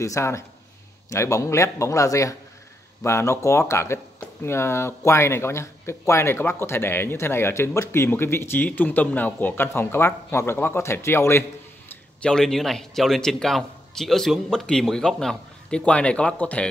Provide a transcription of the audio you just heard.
Từ xa này. Đấy, bóng led, bóng laser. Và nó có cả cái quai này các bác nhá. Cái quai này các bác có thể để như thế này ở trên bất kỳ một cái vị trí trung tâm nào của căn phòng các bác, hoặc là các bác có thể treo lên như thế này, treo lên trên cao, chĩa xuống bất kỳ một cái góc nào. Cái quai này các bác có thể.